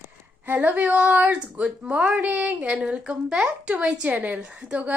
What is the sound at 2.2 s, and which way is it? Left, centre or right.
Speech, right.